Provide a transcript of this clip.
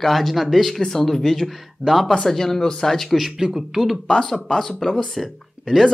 card na descrição do vídeo. Dá uma passadinha no meu site que eu explico tudo passo a passo para você. Beleza?